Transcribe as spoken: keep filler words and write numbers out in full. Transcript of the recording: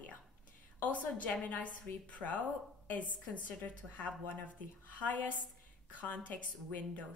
Also, Gemini three Pro is considered to have one of the highest context window.